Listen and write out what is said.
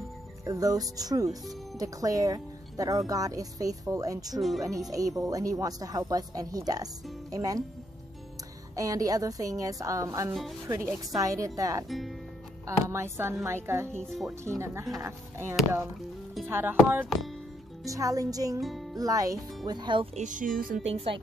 Those truths declare that our God is faithful and true, and He's able, and He wants to help us, and He does. Amen. And the other thing is, I'm pretty excited that my son Micah, he's 14 and a half, and he's had a hard, challenging life with health issues and things like